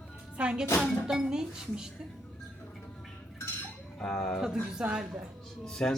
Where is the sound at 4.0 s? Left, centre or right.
Centre.